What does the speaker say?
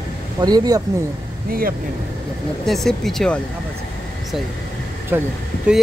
और ये भी अपने ही है? नहीं, ये अपने नहीं। ये अपने अपने से पीछे वाले। हाँ बस। सही है। चलिए तो ये।